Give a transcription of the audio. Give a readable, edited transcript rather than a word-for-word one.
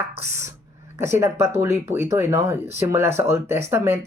Acts. Kasi nagpatuloy po ito, eh, no? Simula sa Old Testament.